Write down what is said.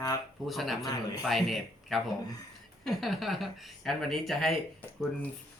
ครับ ผู้สนับสนุนไฟเน็ตครับผม งั้นวันนี้จะให้คุณ